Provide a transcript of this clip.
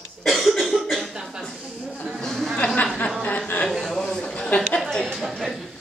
No es tan fácil.